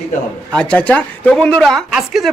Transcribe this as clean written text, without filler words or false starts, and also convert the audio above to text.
দিতে হবে। আচ্ছা আচ্ছা, তো বন্ধুরা আজকে যে